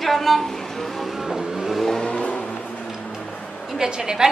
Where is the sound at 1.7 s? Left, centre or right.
Centre.